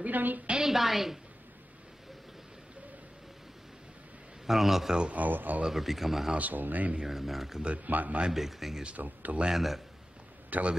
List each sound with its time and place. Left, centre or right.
0.1 s a woman's voice: right
0.6 s a woman's voice: centre
4.5 s a woman's voice: centre
5.1 s speech: right
5.7 s a woman's voice: centre
6.3 s speech: right
7.0 s a woman's voice: centre
7.8 s speech: right
8.3 s a woman's voice: centre
8.9 s speech: right
9.5 s a woman's voice: centre
10.5 s speech: right